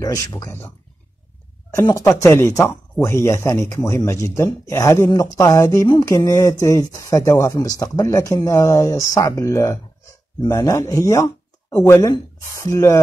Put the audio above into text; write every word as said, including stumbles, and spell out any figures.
العشب وكذا. النقطة الثالثة وهي ثاني مهمة جدا، هذه النقطة هذه ممكن يتفادوها في المستقبل لكن صعب المنال، هي أولا في.